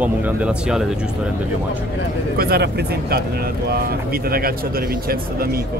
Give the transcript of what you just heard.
Uomo, un grande laziale ed è giusto rendergli omaggio. Cosa ha rappresentato nella tua vita da calciatore Vincenzo D'Amico?